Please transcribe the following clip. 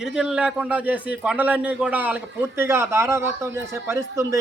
గిరిజనులు లేకుండా చేసి కొండలన్నీ కూడా వాళ్ళకి పూర్తిగా దారాదత్తం చేసే పరిస్థితి ఉంది.